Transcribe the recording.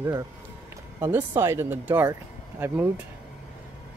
There. On this side in the dark, I've moved.